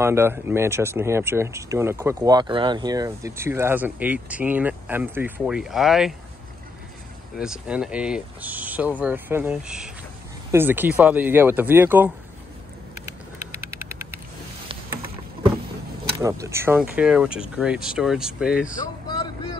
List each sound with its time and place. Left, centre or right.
0.0 s speech: centre
7.3 s speech: centre
13.8 s vehicle: right
16.2 s speech: centre
19.0 s vehicle: centre